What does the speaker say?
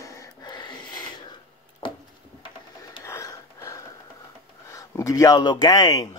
I'll give y'all a little game.